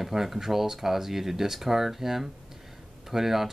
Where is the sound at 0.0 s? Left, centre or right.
Centre.